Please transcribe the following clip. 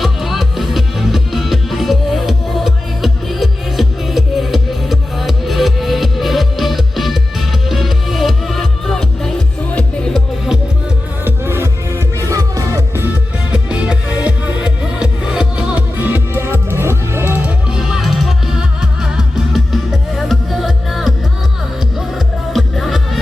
สวยกว่านี้ฉันมีไหม ตรงไหนสวยไม่บอกเขามา ไม่บอก ไม่ได้อยากเป็นคนสวยอยากเป็นคนถูกมากกว่า แต่บังเอิญหน้าตาของเรามันน่า